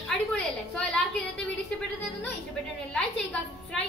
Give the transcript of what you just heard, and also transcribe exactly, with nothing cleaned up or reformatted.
അടിപൊളിയല്ലേ? സോ എല്ലാവർക്കും ഇന്നത്തെ വീഡിയോ ഇഷ്ടപ്പെട്ടെന്ന് ഇഷ്ടപ്പെട്ടിട്ടുണ്ടെങ്കിൽ ലൈക്ക് ചെയ്യുക, സബ്സ്ക്രൈബ്.